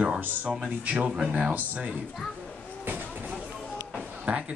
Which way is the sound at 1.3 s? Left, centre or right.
Right.